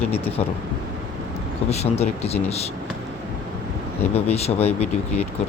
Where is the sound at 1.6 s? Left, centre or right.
Left.